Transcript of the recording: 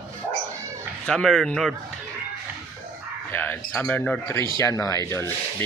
Summer North. Yan, Summer North Race yan, mga idol.